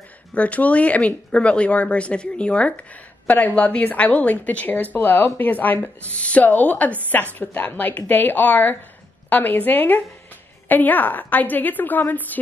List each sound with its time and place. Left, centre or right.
0.3 s a woman's voice: left